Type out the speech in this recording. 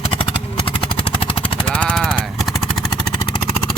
ลาย